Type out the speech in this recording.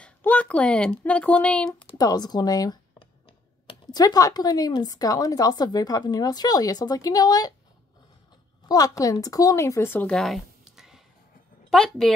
Lachlan. Not a cool name? I thought it was a cool name. It's a very popular name in Scotland. It's also a very popular name in Australia. So I was like, you know what? Lachlan's a cool name for this little guy. But there.